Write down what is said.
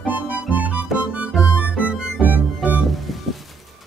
(no speech)